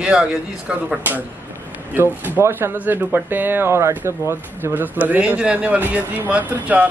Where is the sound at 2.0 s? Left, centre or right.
Right.